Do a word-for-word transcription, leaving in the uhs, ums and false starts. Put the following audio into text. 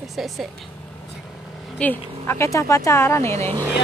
Sik sik. Ih, akeh cah pacaran ini.